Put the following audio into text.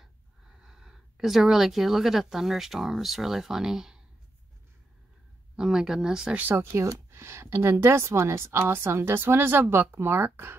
Because they're really cute. Look at the thunderstorm. It's really funny. Oh my goodness, they're so cute. And then this one is awesome. This one is a bookmark.